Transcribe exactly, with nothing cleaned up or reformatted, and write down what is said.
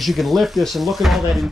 You can lift this and look at all that.